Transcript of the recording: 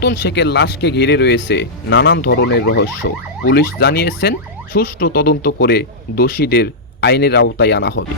রতন শেখের লাশকে ঘিরে রয়েছে নানান ধরনের রহস্য। পুলিশ জানিয়েছেন, সুষ্ঠু তদন্ত করে দোষীদের আইনের আওতায় আনা হবে।